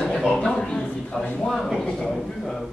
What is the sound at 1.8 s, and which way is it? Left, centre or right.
Speech, centre.